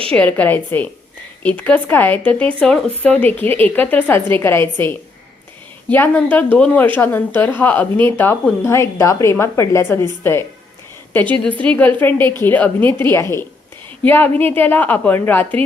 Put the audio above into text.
Share करायचे. इतकंच काय, तर ते सण उत्सव देखील एकत्र साजरे करायचे. यानंतर 2 वर्षानंतर हा अभिनेता पुन्हा एकदा प्रेमात पडल्याचं दिसतंय. त्याची दुसरी गर्लफ्रेंड देखील अभिनेत्री आहे. या अभिनेत्याला आपण रात्री.